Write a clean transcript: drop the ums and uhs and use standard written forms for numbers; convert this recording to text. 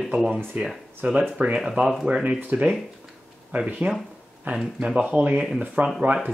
It belongs here. So let's bring it above where it needs to be, over here. And remember, holding it in the front right